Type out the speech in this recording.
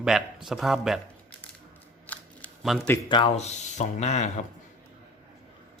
แบตสภาพแบต มันติดกาวสองหน้าครับ